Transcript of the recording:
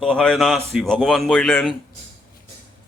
হয় না। শ্রী ভগবান বলিলেন।